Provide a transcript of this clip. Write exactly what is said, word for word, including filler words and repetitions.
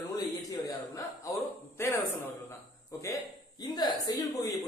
நூலை இயற்றியவர் யார் அப்படின்னா அவரும் தேனரசன் அவர்கள் தான். ஓகே, இந்த செய்யுள் பகுதியை.